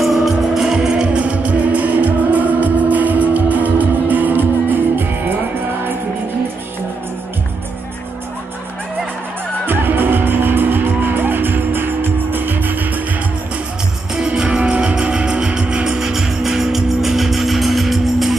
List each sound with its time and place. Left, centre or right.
0.0 s music: centre
1.0 s music: right
9.7 s music: right
14.1 s music: centre